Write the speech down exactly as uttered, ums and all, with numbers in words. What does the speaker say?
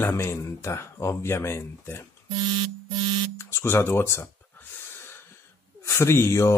La menta, ovviamente. Scusate, WhatsApp. Frio.